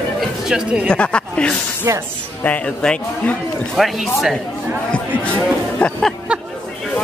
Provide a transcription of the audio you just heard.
It's just an Yes. Thank. What he said.